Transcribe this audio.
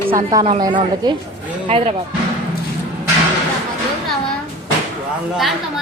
సంతానం లేని వాళ్ళకి హైదరాబాద్.